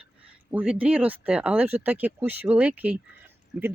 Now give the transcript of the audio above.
У відрі росте, але вже так як кущ великий, відро.